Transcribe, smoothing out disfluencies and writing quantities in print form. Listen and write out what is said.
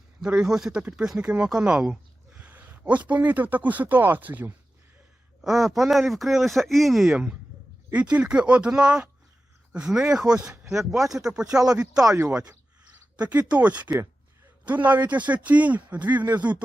Дорогі гості та підписники мого каналу. Ось помітив таку ситуацію. Панелі вкрилися інієм, і тільки одна з них, ось, як бачите, почала відтаювати. Такі точки. Тут навіть ось тінь, дві внизу.